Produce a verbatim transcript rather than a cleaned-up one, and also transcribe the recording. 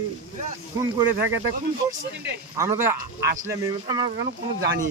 খুন করে থাকে তা খুন করছে। আমরা তো আসলাম এই আমরা কেন কোনো জানি।